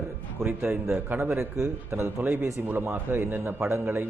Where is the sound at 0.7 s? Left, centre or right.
Right.